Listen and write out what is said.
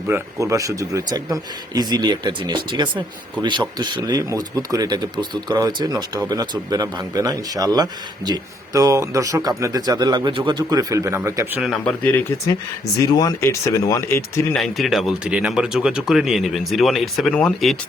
করবার সুযোগ রয়েছে, একদম ইজিলি একটা জিনিস, ঠিক আছে। খুবই শক্তিশালী মজবুত করে এটাকে প্রস্তুত করা হয়েছে, নষ্ট হবে না, ছুটবে না, ভাঙবে না ইনশাআল্লাহ। জি, তো দর্শক আপনাদের যাদের লাগবে যোগাযোগ করে ফেলবেন। আমরা ক্যাপশনে নাম্বার দিয়ে রেখেছি 01871839333, এই নাম্বারে যোগাযোগ করে নিয়ে নেবেন। 01871।